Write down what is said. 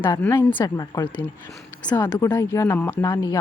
ದಾರನ ಇನ್ಸರ್ಟ್ ಮಾಡ್ಕೊಳ್ತೀನಿ. ಸೊ ಅದು ಕೂಡ ಈಗ ನಾನು.